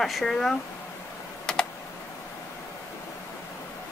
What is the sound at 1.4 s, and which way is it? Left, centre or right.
Computer keyboard, centre.